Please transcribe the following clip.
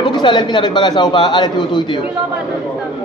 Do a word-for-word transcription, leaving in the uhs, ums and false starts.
Poukisa lè l vin avèk bagay sa ou pa alète otorite yo?